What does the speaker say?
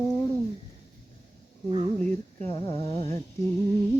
കുളിർ കാറ്റിൻ.